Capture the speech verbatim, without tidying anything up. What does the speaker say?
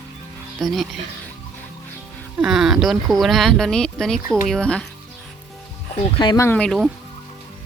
ตัวนี้ อ่า โดนขู่นะคะ ตัวนี้ ตัวนี้ขู่อยู่ค่ะ ขู่ใครมั่งไม่รู้